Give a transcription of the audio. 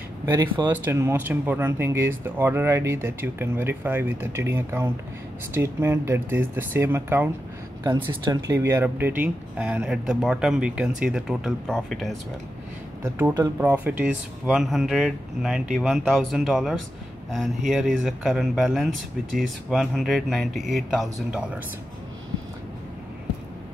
Very first and most important thing is the order ID that you can verify with the trading account statement that this is the same account. Consistently we are updating, and at the bottom we can see the total profit as well. The total profit is $191,000, and here is the current balance, which is $198,000.